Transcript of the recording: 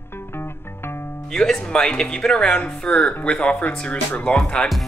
You guys might, if you've been around with Off-Road Subarus for a long time,